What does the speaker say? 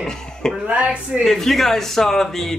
Relaxing. If you guys saw the